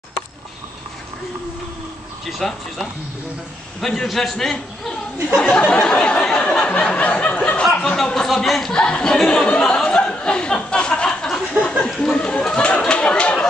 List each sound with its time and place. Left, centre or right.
2.2 s a man's voice: centre
5.7 s a sound: centre
7.6 s speech: centre
8.7 s a sound: centre
12.0 s speech: centre
12.4 s chatter: left